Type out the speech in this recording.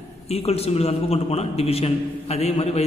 Equal சிம்பிளுக்கு அந்த பக்கம் கொண்டு போனால் டிவிஷன். அதே மாதிரி.